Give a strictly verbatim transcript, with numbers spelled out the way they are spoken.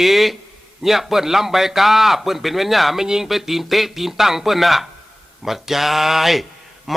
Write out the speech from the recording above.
เนี่ยเปิ้นลำใบกาเปิ้นเป็นเวนย่าไม่ยิงไปตีนเตะตีนตั้งเปิ้นน่ะ บัดใจ ม